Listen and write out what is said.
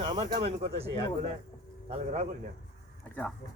আমার কাম আমি করতেছি, আমি তাহলে রাগ করি না। আচ্ছা।